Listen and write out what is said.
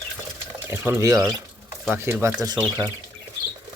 এখন ভিউয়ার, পাখির বাচ্চার সংখ্যা।